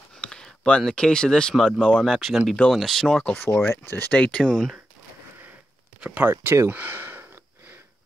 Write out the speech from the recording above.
But in the case of this mud mower, I'm actually going to be building a snorkel for it, so stay tuned for part 2.